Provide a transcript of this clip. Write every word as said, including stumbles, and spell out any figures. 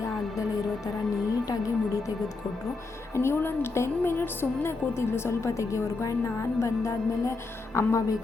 ಆಗ್ದಲೇ ಇರೋ ಥರ ನೀಟಾಗಿ ಮುಡಿ ತೆಗೆದುಕೊಟ್ರು. ಆ್ಯಂಡ್ ಇವಳೊಂದು ಟೆನ್ ಮಿನಿಟ್ಸ್ ಸುಮ್ಮನೆ ಕೂತಿದ್ಲು ಸ್ವಲ್ಪ ತೆಗಿಯೋವರೆಗೂ. ಆ್ಯಂಡ್ ನಾನು ಬಂದಾದಮೇಲೆ ಅಮ್ಮ ಬೇಕು.